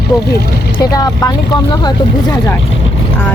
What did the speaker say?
গভীর, সেটা পানি কমলে হয়তো বোঝা যায়। আর